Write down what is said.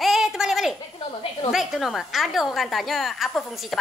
Eh, terbalik balik. Back to normal, back to normal. Back to normal. Ada orang tanya apa fungsi.